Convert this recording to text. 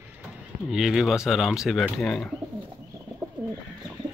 ये भी बस आराम से बैठे हैं।